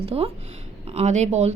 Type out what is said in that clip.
అదే బౌల్.